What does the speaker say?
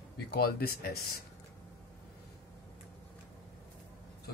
We call this S. So